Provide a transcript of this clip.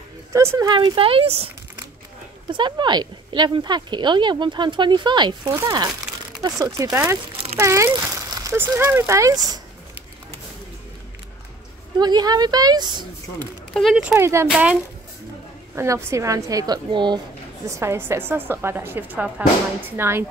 Done some Haribos. Was that right? 11 packet. Oh yeah, £1.25 for that. That's not too bad. Ben, want some Haribos? You want your Haribos? Trolley. I'm going to try them, Ben. And obviously around here got more display sets. That's not bad actually, of £12.99.